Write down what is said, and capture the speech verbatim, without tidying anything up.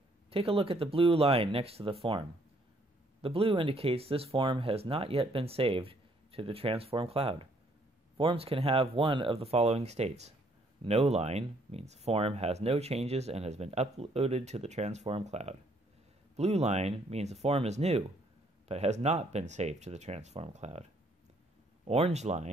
Take a look at the blue line next to the form. The blue indicates this form has not yet been saved to the Transform Cloud. Forms can have one of the following states. No line means form has no changes and has been uploaded to the Transform Cloud. Blue line means the form is new, but has not been saved to the Transform Cloud. Orange line